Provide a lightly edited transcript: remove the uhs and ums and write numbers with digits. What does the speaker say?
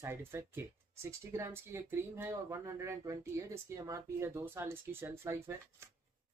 Side effect के। 60 grams की ये क्रीम है और 128 इसकी MRP है। 2 साल इसकी शेल्फ लाइफ है।